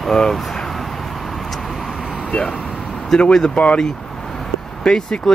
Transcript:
Of, yeah, did away the body. Basically.